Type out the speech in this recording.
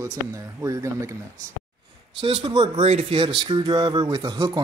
It's in there, or you're going to make a mess. So this would work great if you had a screwdriver with a hook on.